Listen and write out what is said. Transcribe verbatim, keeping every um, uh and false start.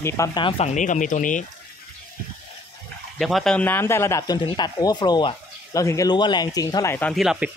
มีปั๊มน้ำฝั่งนี้กับมีตรงนี้ เดี๋ยวพอเติมน้ำได้ระดับจนถึงตัด overflow อ่ะ เราถึงจะรู้ว่าแรงจริงเท่าไหร่ตอนที่เราปิด